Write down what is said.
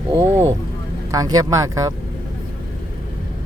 โอ้ ทางแคบมากครับ